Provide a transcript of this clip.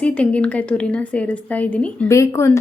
ತೆಂಗಿನಕಾಯಿ ತುರಿನ ಸೇರಿಸ್ತಾ ಇದ್ದೀನಿ. ಬೇಕು ಅಂದರೆ.